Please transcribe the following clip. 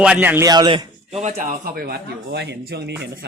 วนอย่างเดียวเลย ก็ว่าจะเอาเข้าไปวัดอยู่เพราะว่าเห็นช่วงนี้เห็น